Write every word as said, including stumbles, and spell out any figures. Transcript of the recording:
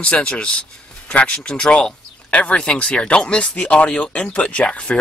Sensors, traction control, everything's here. Don't miss the audio input jack for your